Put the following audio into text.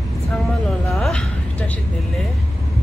ཚང་མ་ལོ་ལ་བཀྲ་ཤིས་བདེ་ལེགས།